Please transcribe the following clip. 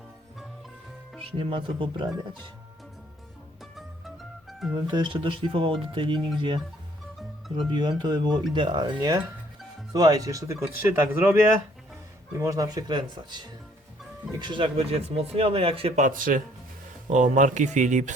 Już nie ma co poprawiać. Jakbym to jeszcze doszlifował do tej linii, gdzie robiłem, to by było idealnie. Słuchajcie, jeszcze tylko trzy tak zrobię i można przykręcać. I krzyżak będzie wzmocniony, jak się patrzy. O, marki Philips.